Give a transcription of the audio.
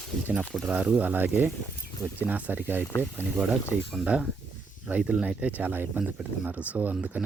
పిలిచినప్పుడు రారు. అలాగే వచ్చినా సరిగా అయితే పని కూడా చేయకుండా రైతులను అయితే చాలా ఇబ్బంది పెడుతున్నారు. సో అందుకని.